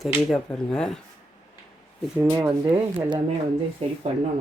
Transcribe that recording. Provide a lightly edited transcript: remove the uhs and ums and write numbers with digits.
தெரியுதா பாருங்கள். இதுவுமே வந்து எல்லாமே வந்து சரி பண்ணணும்.